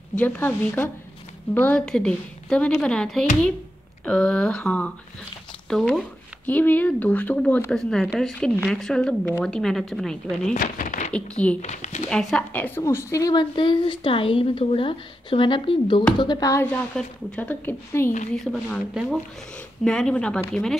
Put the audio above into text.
जब था अभी का बर्थडे, तो मैंने बनाया था ये। हाँ, तो ये मेरे दोस्तों को बहुत पसंद आया था। इसके नेक्स्ट वाला तो बहुत ही मेहनत से बनाई थी मैंने। एक ये ऐसा ऐसा मुझसे नहीं बनता इस स्टाइल में थोड़ा। सो मैंने अपने दोस्तों के पास जाकर पूछा तो कितने इजी से बना लेते हैं वो, मैं नहीं बना पाती। मैंने।